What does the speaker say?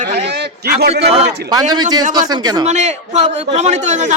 কি ঘটনা ঘটেছিল? পাঞ্জাবি চেঞ্জ করছেন কেন? মানে প্রমাণিত হয়ে যায়।